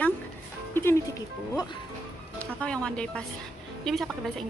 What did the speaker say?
Yang Ichinichi Kippu atau yang one day pass. Dia bisa pakai bahasa Inggris.